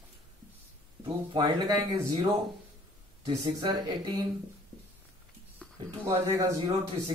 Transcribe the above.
2 point लगाएंगे, 0 3 6 are 18, फिर 2 आ जाएगा, 0 3 6।